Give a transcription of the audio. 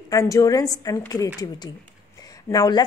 endurance and creativity. Now let's